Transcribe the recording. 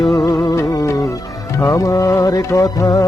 আমার কথা।